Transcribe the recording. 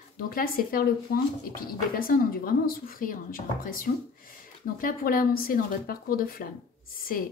Donc là, c'est faire le point. Et puis, des personnes ont dû vraiment souffrir, hein, j'ai l'impression. Donc là, pour l'avancer dans votre parcours de flamme, c'est